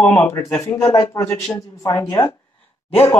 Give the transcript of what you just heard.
Apparatus. The finger-like projections you will find here. They are